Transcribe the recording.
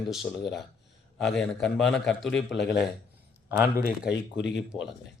என்று சொல்லுகிறார். ஆக எனக்கு அன்பான கர்த்தருடைய பிள்ளைகளே, ஆண்டுடைய கை குறுகி போலங்க.